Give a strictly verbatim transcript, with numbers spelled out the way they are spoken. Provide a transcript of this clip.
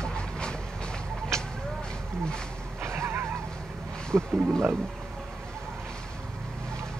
គាត់ទូចឡើង។